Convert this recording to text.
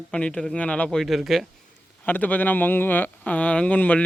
பண்ணிகிட்டு இருக்குங்க, நல்லா போயிட்டு இருக்குது. அடுத்து பார்த்தீங்கன்னா ரங்கூன் மல்லி.